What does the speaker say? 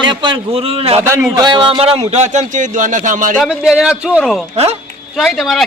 પણ ગુરુ બધાને મૂઠો એવા અમારા મૂઠો અચમ ચેવી દોના છે અમારી. તમે બે જણા ચોર હો. હા. ચોઈ તમારા.